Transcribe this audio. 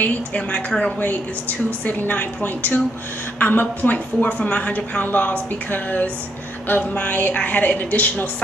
And my current weight is 279.2. I'm up 0.4 from my 100-pound loss because of I had an additional.